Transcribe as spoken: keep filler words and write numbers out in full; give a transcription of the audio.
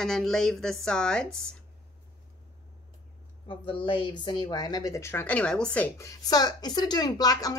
And then leave the sides of the leaves anyway, maybe the trunk. Anyway, we'll see. So instead of doing black, I'm